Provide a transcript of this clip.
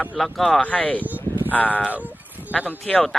แล้วก็ให้ นักท่องเที่ยว